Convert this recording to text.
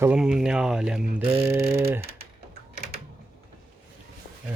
Bakalım ne alemde.